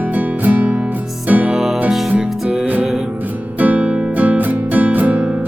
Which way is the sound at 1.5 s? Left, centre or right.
Centre.